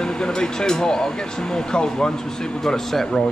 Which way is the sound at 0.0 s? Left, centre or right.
Centre.